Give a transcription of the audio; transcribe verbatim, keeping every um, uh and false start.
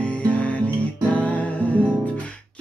Realitat.